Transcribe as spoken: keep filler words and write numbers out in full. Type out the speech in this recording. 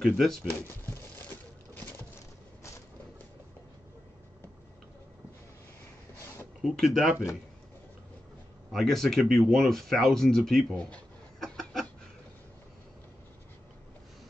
Could this be? Who could that be? I guess it could be one of thousands of people.